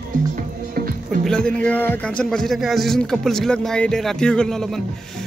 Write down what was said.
ভূতবিলাক এনেকুৱা গান চান বাজি থাকে। আজিচোন কাপলছবিলাক নাই, এতিয়া ৰাতি হৈ গ'ল ন অলপমান।